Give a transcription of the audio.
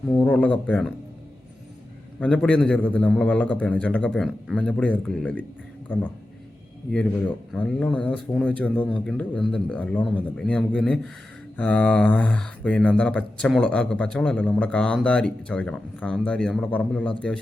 നൂറുള്ള കപ്പയാണ്. മഞ്ഞപ്പൊടിയൊന്നും ചേർക്കത്തില്ല, നമ്മളെ വെള്ളക്കപ്പയാണ്, ചെണ്ടക്കപ്പയാണ്. മഞ്ഞപ്പൊടി ചേർക്കില്ല ഇതിൽ. കണ്ടോ ഈ ഒരു പരുവം നല്ലോണം ഞാൻ സ്പൂൺ വെച്ച് വെന്തോ നോക്കിയിട്ടുണ്ട്, വെന്തുണ്ട്, നല്ലോണം വെന്തുണ്ട്. ഇനി നമുക്കിനി പിന്നെ എന്താണ് പച്ചമുളക്, പച്ചമുളകല്ലല്ലോ, നമ്മുടെ കാന്താരി ചതയ്ക്കണം. കാന്താരി നമ്മുടെ പറമ്പിലുള്ള അത്യാവശ്യം.